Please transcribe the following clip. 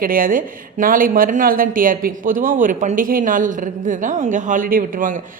கிடையாது. நாளை மறுநாள் தான் டிஆர்பி. பொதுவாக ஒரு பண்டிகை நாள் இருந்ததுன்னா அங்கே ஹாலிடே விட்டுருவாங்க.